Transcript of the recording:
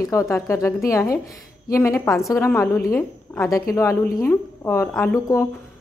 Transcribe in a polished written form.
छिलका उतार कर रख दिया है। ये मैंने 500 ग्राम आलू लिए, आधा किलो आलू लिए हैं और आलू को